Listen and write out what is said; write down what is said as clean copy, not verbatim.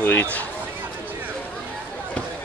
Sweet.